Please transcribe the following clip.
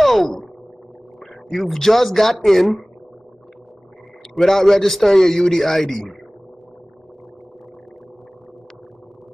You've just got in without registering your UDID.